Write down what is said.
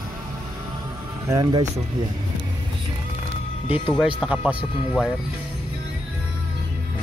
Ayan guys, oh, yan. Dito guys, nakapasok yung wire.